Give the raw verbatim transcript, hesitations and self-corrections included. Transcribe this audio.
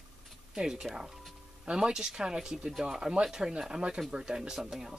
There's a cow. I might just kinda keep the dog. I might turn that. I might convert that into something else.